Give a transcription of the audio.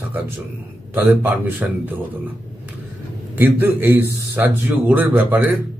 থাকার জন্য, তাদের পারমিশন নিতে হতো না। কিন্তু এই সার্জিও গোরের ব্যাপারে